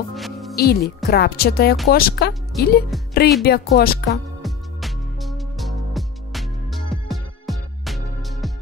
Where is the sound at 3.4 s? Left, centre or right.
Left.